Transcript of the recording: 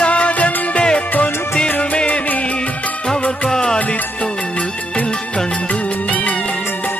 രാജന്റെ പൊൻതിരുമേനി അവർ കാലിത്തൊഴുത്തിൽ കണ്ടു.